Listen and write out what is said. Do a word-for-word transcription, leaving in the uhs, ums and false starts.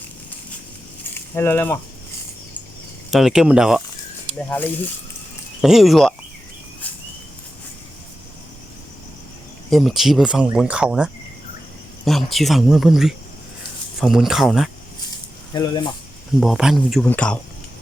ให้เราเลยมั้ง ตอนนี้เก็บมันดาวอ่ะ เลยหาเลยที่ เฮ้ยอยู่อ่ะ เฮ้ยมันชี้ไปฝั่งบนเขานะ นะมันชี้ฝั่งนู้นเพื่อนดิ ฝั่งบนเขานะ ให้เราเลยมั้ง มันบอกบ้านมันอยู่บนเขา